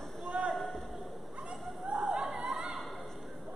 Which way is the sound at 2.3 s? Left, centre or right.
Right.